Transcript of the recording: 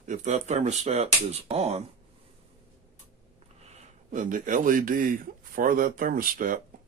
If that thermostat is on, then the LED for that thermostat